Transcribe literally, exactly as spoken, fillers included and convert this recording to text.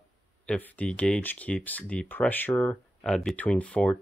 If the gauge keeps the pressure at between four